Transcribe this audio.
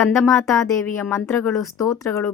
ಸ್ಕಂದಮಾತಾ ದೇವಿಯ ಮಂತ್ರಗಳು, ಸ್ತೋತ್ರಗಳು.